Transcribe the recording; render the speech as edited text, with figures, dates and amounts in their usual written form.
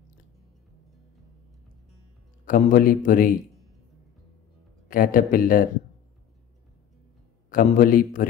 கம்பளிப்பொறி, caterpillar, கம்பளிப்பொறி.